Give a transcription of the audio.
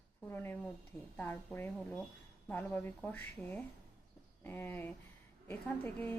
ফোড়নের মধ্যে। তারপরে হলো ভালোভাবে কষিয়ে এখান থেকেই।